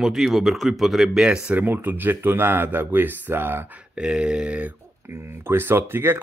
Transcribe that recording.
Motivo per cui potrebbe essere molto gettonata quest'ottica.